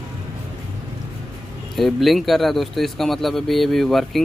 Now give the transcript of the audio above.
ये ब्लिंक कर रहा है दोस्तों, इसका मतलब अभी ये भी वर्किंग।